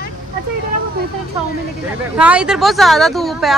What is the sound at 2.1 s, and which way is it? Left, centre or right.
A woman's voice, centre.